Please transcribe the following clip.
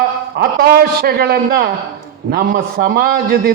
ಹತಾಶೆಗಳನ್ನು ನಮ್ಮ ಸಮಾಜದಿಂದ.